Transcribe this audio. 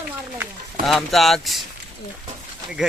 हा आमचा अक्ष.